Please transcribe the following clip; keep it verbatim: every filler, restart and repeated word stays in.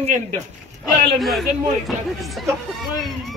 Ngeen def jaay leen mooy seen mooy mooy.